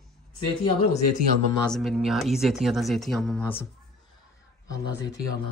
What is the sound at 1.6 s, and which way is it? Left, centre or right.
Speech, centre.